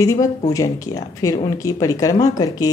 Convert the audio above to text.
विधिवत पूजन किया। फिर उनकी परिक्रमा करके।